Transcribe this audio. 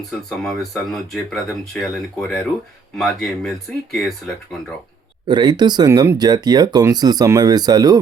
Council సమావేశాలను జయప్రదం చేయాలని కోరారు మాజీ MLC K S Lakshmanarao. రైతు సంఘం జాతీయ కౌన్సిల్ సమావేశాలు.